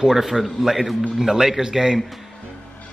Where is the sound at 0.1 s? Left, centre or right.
Centre.